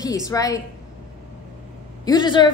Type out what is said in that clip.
Peace, right? You deserve